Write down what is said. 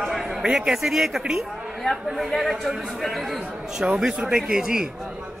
भैया, कैसे दिए ककड़ी? ये आपको मिल जाएगा 24 रुपये केजी। 24 रुपये केजी।